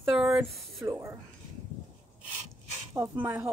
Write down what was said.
Third floor of my house.